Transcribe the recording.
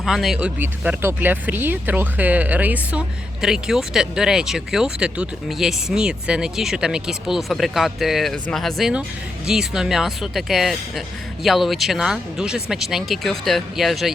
Поганий обід. Картопля фрі, трохи рису, три кьофти. До речі, кьофти тут м'ясні. Це не ті, що там якісь полуфабрикати з магазину. Дійсно, м'ясо таке, яловичина, дуже смачненьке кьофти. Я вже